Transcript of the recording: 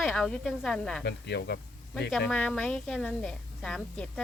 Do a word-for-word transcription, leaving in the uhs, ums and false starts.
เอาอยู่จังสันน่ะ มันเกี่ยวกับ มันจะมาไหมแค่นั้นแหละสามเจ็ด